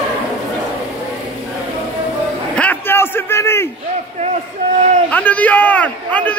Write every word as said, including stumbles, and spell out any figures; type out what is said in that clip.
Half Nelson, Vinny! Half Nelson! Under the arm! Under